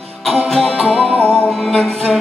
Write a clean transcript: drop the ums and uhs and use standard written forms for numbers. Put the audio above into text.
¿Cómo convencer?